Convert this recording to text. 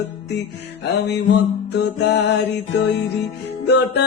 সত্যি আমি মত্ত তারি তৈরি দোটা।